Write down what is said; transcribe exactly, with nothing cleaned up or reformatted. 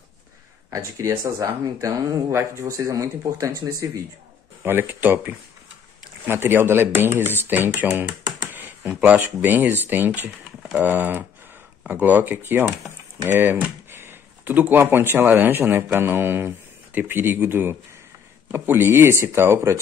Adquirir essas armas, então o like de vocês é muito importante nesse vídeo. Olha que top. O material dela é bem resistente, é um, um plástico bem resistente. A, a Glock aqui, ó, é tudo com a pontinha laranja, né, pra não ter perigo do, da polícia e tal, pra